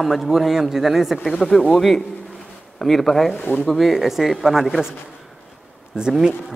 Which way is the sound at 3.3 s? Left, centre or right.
Left.